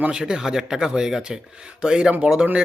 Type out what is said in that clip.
সেটি 1000 টাকা হয়ে গেছে। তো এইরকম বড় ধরনের।